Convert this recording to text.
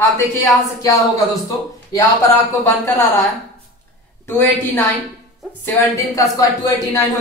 अब देखिए यहां से क्या होगा दोस्तों, यहाँ पर आपको बनकर आ रहा है 289, 17 का स्क्वायर 289 हो।